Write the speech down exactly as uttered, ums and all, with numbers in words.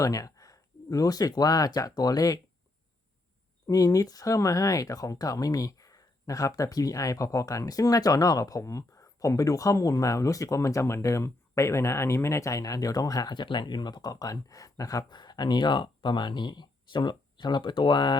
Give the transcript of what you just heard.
เนี่ย รู้สึกว่าจะตัวเลข มี nits เพิ่มมาให้แต่ของเก่าไม่มี นะครับ แต่ พี พี ไอ พอๆกัน ซึ่งหน้าจอนอกอะผมผมไปดูข้อมูลมารู้สึกว่ามันจะเหมือนเดิมเป๊ะเลยนะ อันนี้ไม่แน่ใจนะ เดี๋ยวต้องหาจากแหล่งอื่นมาประกอบกันนะครับ อันนี้ก็ประมาณนี้สำหรับสำหรับตัว